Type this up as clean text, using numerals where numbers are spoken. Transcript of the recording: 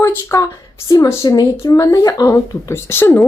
Всі машини, які в мене є. А, тут ось шино.